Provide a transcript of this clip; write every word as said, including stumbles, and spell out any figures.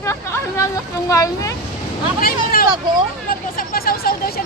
Nasa yung bagoong. Magpasawsaw daw siya.